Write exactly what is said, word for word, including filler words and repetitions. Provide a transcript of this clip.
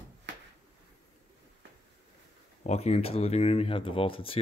Walking into the living room, you have the vaulted ceiling.